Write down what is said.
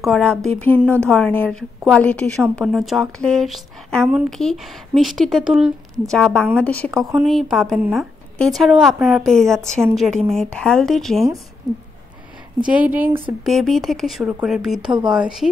করা বিভিন্ন ধরনের কোয়ালিটি সম্পন্ন চকলেটস, এমনকি মিষ্টি তেঁতুল যা বাংলাদেশে কখনোই পাবেন না। এছাড়াও আপনারা পেয়ে যাচ্ছেন readymade healthy drinks, যেই ড্রিঙ্কস বেবি থেকে শুরু করে বৃদ্ধ বয়সী।